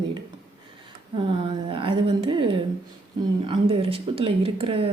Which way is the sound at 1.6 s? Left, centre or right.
Right.